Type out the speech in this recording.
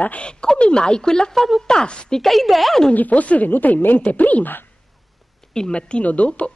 Come mai quella fantastica idea non gli fosse venuta in mente prima. Il mattino dopo.